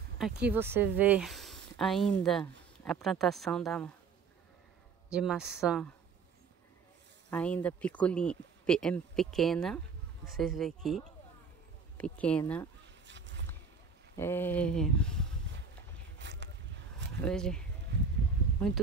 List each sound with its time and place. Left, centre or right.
0.2 s speech: centre
5.1 s speech: centre
7.2 s speech: centre
13.0 s a sound: right
14.1 s speech: centre
16.2 s boat: right
17.2 s speech: centre